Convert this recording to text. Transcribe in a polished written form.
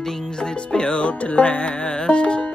That's built to last.